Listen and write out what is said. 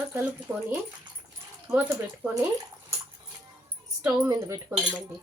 కలుపుకొని మూత పెట్టుకొని స్టవ్ మీద పెట్టుకుందామండి.